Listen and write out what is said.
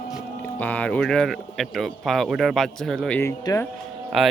আর ওইটার বাচ্চা হলো এইটা। আর।